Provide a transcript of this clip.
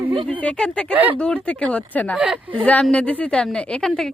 এখান থেকে তো দূর থেকে হচ্ছে না, যেমনে দিছি তেমনে এখান থেকে।